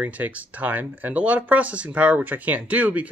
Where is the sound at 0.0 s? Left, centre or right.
Right.